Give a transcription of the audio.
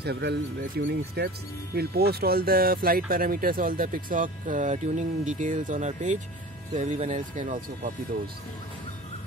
Several tuning steps. We'll post all the flight parameters, all the Pixhawk tuning details on our page, so everyone else can also copy those.